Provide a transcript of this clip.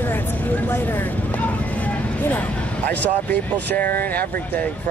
Cigarettes, you lighter, you know. I saw people sharing everything.